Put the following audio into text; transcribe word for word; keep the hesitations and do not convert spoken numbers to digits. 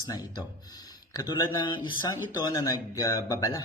Na ito. Katulad ng isang ito na nagbabala.